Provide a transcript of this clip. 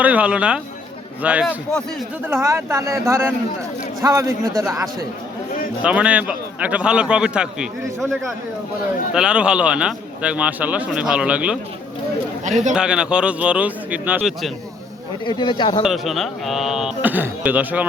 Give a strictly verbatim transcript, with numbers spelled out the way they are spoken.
ভালো না যাই। পঁচিশ যদি হয় তাহলে ধরেন স্বাভাবিক মেয়েদের আসে। তার মানে একটা ভালো প্রফিট থাকবি, তাহলে আরো ভালো হয় না? দেখ মাশাআল্লাহ, শুনে ভালো লাগলো। থাকে না খরচ বরচ কীটনাশক দিচ্ছেন এটা হচ্ছে আঠারোশো না? আহ, দর্শক।